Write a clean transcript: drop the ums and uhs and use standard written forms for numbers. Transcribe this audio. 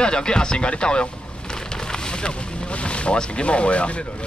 就叫阿成共你斗用。我阿成去摸货啊。